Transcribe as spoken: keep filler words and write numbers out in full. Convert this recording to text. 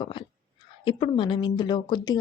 ఇప్పుడు మనం ఇందులో కొద్దిగా.